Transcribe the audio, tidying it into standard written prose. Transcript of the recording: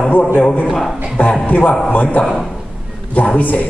รวดเร็วแบบที่ว่าเหมือนกับ ยาวิเศษ